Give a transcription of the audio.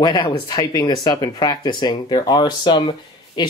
When I was typing this up and practicing, there are some issues.